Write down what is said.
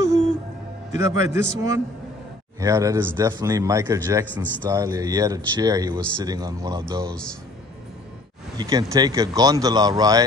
Did I buy this one? Yeah, that is definitely Michael Jackson style here. He had a chair, he was sitting on one of those. You can take a gondola ride.